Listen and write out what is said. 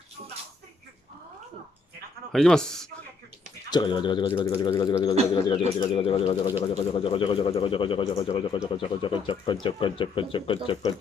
はい、いきます。